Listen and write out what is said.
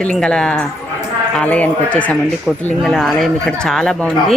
కోటిలింగాల ఆలయానికి వచ్చేసామండి. కోటిలింగాల ఆలయం ఇక్కడ చాలా బాగుంది.